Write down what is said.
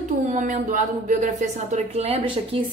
Um amendoado no Biografia Assinatura que lembra isso aqui.